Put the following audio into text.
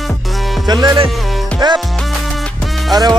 चल ले ले। अरे।